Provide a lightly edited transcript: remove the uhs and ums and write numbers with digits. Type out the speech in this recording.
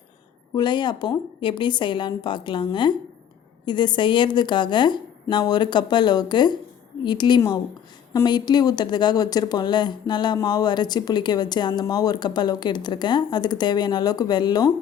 உலையாப்பம் எப்படி செய்யலான்னு பார்க்கலாங்க. இது செய்யறதுக்காக நான் ஒரு கப் அளவுக்கு இட்லி மாவு, நம்ம இட்லி ஊற்றுறதுக்காக வச்சுருப்போம்ல, நல்லா மாவு அரைச்சி புளிக்க வச்சு அந்த மாவு ஒரு கப் அளவுக்கு எடுத்திருக்கேன். அதுக்கு தேவையான அளவுக்கு வெல்லம்.